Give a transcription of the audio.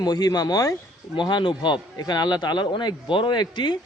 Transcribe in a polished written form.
মহিমাময় মহানুভব। এখানে আল্লাহ তাআলার অনেক বড় একটি।